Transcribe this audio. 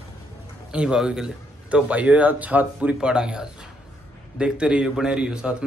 ये भाभी के लिए। तो भाइयों यार छात पूरी पाड़ांगे आज, देखते रहिए, बने रहिए साथ में।